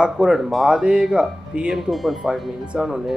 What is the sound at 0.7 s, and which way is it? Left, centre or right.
Speech, right.